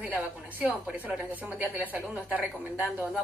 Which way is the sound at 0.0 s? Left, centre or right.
Right.